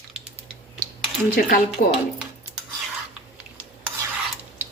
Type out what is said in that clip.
మంచిగా కలుపుకోవాలి.